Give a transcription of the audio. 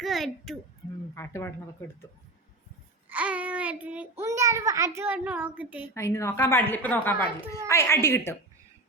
എടുത്തു. പാട്ട് പാടുന്നതൊക്കെ എടുത്തു. ഉണ്ടാണ് പാട്ട് പാട് നോക്കട്ടെ. ഇനി നോക്കാൻ പാടില്ല, ഇപ്പൊ നോക്കാൻ പാടില്ല. അടി കിട്ടും.